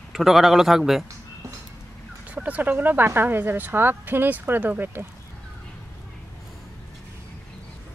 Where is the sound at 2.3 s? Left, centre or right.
Centre.